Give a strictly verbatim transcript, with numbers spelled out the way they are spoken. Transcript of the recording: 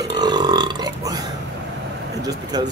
And just because.